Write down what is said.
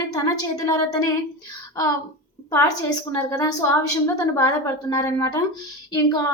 తన చేతులారా తనే పాడు చేసుకున్నారు కదా! సో, ఆ విషయంలో తను బాధపడుతున్నారనమాట. ఇంకా.